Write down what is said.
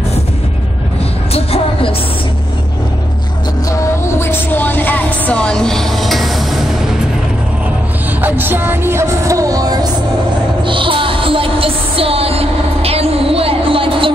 The purpose, the goal which one acts on. A journey of force, hot like the sun and wet like the